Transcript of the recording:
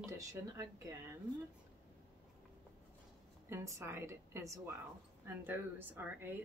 Rendition again inside as well. And those are a